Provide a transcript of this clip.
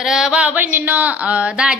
तर भावा बहिणींनो, दाजी.